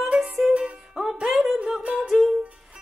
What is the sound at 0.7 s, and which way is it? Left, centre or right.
Music, centre.